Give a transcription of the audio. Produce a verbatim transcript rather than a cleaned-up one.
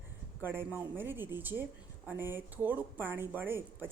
કઢાઈમાં ઉમેરી દીધી છે અને થોડુંક પાણી બળે.